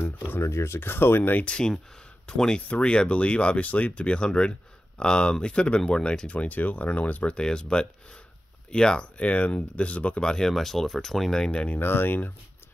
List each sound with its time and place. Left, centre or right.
0.4 s speech: left
1.4 s speech: centre
6.3 s speech: left
11.7 s speech: left